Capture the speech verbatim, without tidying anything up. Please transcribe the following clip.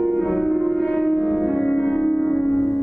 (no speech)